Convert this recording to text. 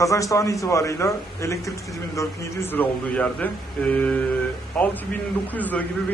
Kazanç an itibarıyla elektrik tüketimin 4700 lira olduğu yerde 6900 lira gibi bir